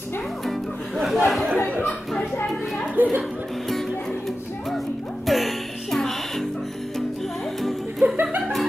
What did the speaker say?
Fresh out of the oven. Yeah, enjoy. Go ahead. Shower. What?